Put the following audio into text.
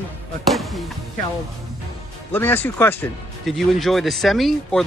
A 50 caliber. Let me ask you a question. Did you enjoy the semi or